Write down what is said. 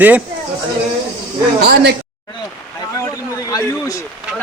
हा, नक्की. आयुष.